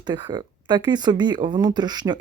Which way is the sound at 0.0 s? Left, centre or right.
Centre.